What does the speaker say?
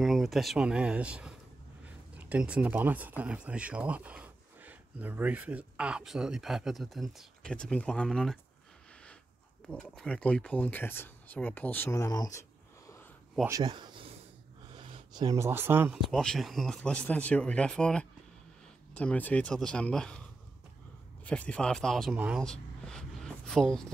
Wrong with this one is dents in the bonnet. I don't know if they show up. And the roof is absolutely peppered with dents. Kids have been climbing on it. But I've got a glue pulling kit, so we'll pull some of them out. Wash it. Same as last time. Let's wash it and let's list it, see what we get for it. It's MOT till December. 55,000 miles. Full.